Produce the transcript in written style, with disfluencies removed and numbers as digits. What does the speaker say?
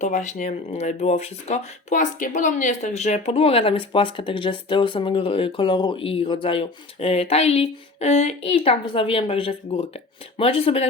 To właśnie było wszystko płaskie. Podobnie jest także podłoga, tam jest płaska, także z tego samego koloru i rodzaju tili. I tam postawiłem także figurkę. Możecie sobie